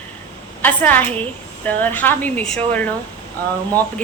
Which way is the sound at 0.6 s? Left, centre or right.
Centre.